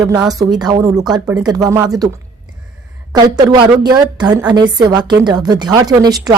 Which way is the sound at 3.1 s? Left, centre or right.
Centre.